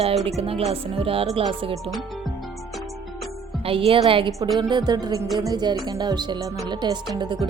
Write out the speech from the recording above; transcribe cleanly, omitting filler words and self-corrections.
ചായ കുടിക്കുന്ന ഗ്ലാസ്സിന് ഒരു 6 ഗ്ലാസ് കിട്ടും. അയ്യേ, റാഗിപ്പൊടി കൊണ്ട് ഇത് ഡ്രിങ്ക് എന്ന് വിചാരിക്കേണ്ട ആവശ്യമില്ല. നല്ല ടേസ്റ്റ് ഉണ്ട് ഇത്.